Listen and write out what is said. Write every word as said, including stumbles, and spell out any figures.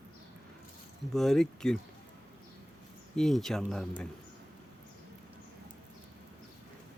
Mübarek gün. İyi canlarım benim.